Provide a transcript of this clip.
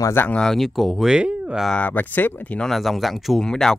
Mà dạng như cổ Huế và bạch xếp thì nó là dòng dạng chùm mới đào.